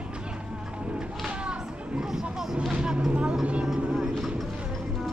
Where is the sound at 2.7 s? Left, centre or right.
Right.